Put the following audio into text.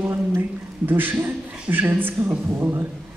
Душе женского пола.